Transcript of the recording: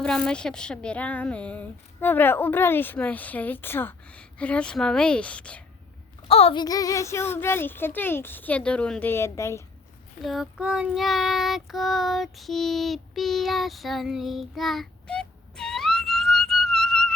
Dobra, my się przebieramy. Dobra, ubraliśmy się i co? Teraz mamy iść. O, widzę, że się ubraliście, to idźcie do rundy jednej. Do konia koci pija sonida.